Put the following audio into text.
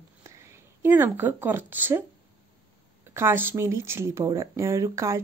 ഇനി നമുക്ക് കുറച്ച് കാശ്മീരി ചില്ലി പൗഡർ, ഞാനൊരു 1/4